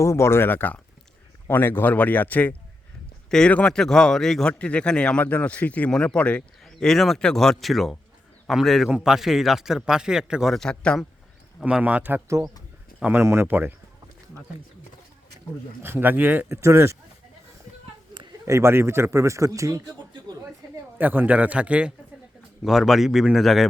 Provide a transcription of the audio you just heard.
বহু বড় এলাকা, অনেক ঘর বাড়ি আছে। তো এইরকম একটা ঘর, এই ঘরটি যেখানে আমার যেন স্মৃতি মনে পড়ে, এইরকম একটা ঘর ছিল। আমরা এরকম পাশেই, রাস্তার পাশেই একটা ঘরে থাকতাম, আমার মা থাকতো, আমার মনে পড়ে। লাগিয়ে চলে এই বাড়ির ভিতরে প্রবেশ করছি। এখন যারা থাকে ঘর বাড়ি বিভিন্ন জায়গায়।